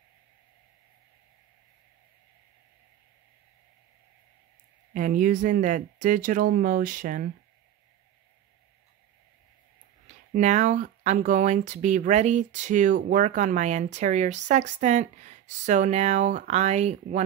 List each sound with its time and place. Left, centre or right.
4.9 s speech: right
10.0 s speech: right